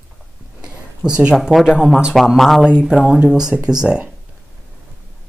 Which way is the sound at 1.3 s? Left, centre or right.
Centre.